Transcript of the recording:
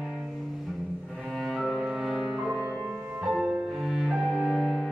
(no speech)